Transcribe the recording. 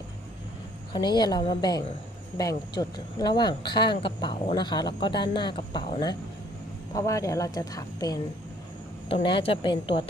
คราวนี้เดี๋ยวเรามาแบ่งจุดระหว่างข้างกระเป๋านะคะ แล้วก็ด้านหน้ากระเป๋านะ เพราะว่าเดี๋ยวเราจะถักเป็น ตรงนี้จะเป็นตัว